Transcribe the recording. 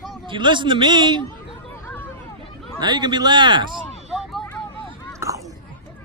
If you listen to me, now you can be last.